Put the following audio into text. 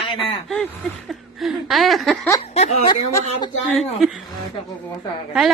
Akin na. Ay, Oh, tingnan mo kapit sa akin, oh. Ay, kukuha sa akin. Hello.